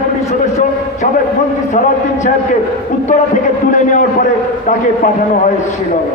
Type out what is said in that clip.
সদস্য সাবেক মন্ত্রী সালাউদ্দিন সাহেবকে উত্তরা থেকে তুলে নেওয়ার পরে তাকে পাঠানো হয় শিলংয়ে।